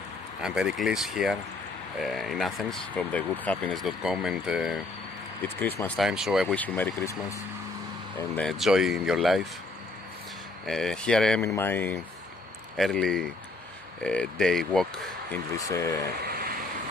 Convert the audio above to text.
I'm Pericles here in Athens from thegoodhappiness.com, and it's Christmas time, so I wish you Merry Christmas and joy in your life. Here I am in my early day walk in this